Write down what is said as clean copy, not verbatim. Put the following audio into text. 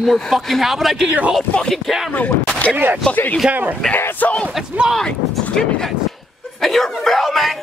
More fucking how about I get your whole fucking camera? Give me that fucking camera. Fucking asshole! That's mine! Give me that. And you're filming?